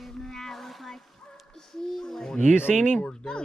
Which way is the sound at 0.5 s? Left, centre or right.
Centre.